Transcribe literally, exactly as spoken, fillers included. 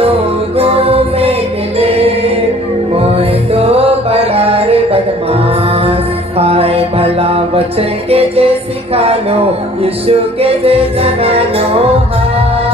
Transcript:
घूमे के लिए मोय तो बड़ा रे बदमाश। हाय भला वचन के जे सिखा लो, यीशु के जे जना लो।